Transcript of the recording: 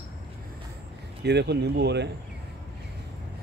ये देखो नींबू हो रहे हैं।